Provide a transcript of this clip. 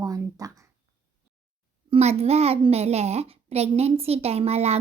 ಅಂತ. ಮದುವೆ ಆದಮೇಲೆ ಪ್ರೆಗ್ನೆನ್ಸಿ ಟೈಮಲ್ಲಿ.